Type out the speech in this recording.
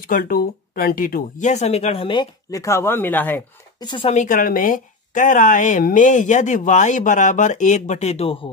equal to 22, यह समीकरण हमें लिखा हुआ मिला है। इस समीकरण में कह रहा है मैं यदि y बराबर 1/2 हो।